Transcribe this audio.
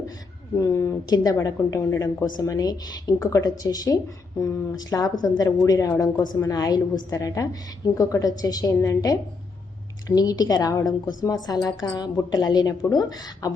కింద పడకుండా ఉండడం కోసమని, ఇంకొకటి వచ్చేసి స్లాబ్ తొందర ఊడి రావడం కోసం అని ఆయిల్ పూస్తారట. ఇంకొకటి వచ్చేసి ఏంటంటే నీట్గా రావడం కోసం ఆ సలాక బుట్టలు అల్లినప్పుడు ఆ.